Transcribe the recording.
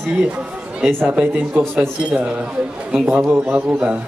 Et ça n'a pas été une course facile, donc bravo, bravo.